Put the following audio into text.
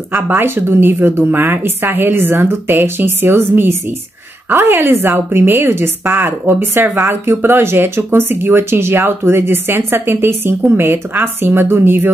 Abaixo do nível do mar, está realizando teste em seus mísseis. Ao realizar o primeiro disparo, observaram que o projétil conseguiu atingir a altura de 175 metros acima do nível.